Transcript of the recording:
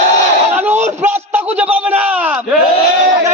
পালানোর রাস্তা খুঁজে পাবে না।